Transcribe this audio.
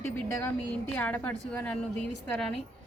ఇంటి బిడ్డగా, మీ ఇంటి ఆడపడుచుగా నన్ను దీవిస్తారని.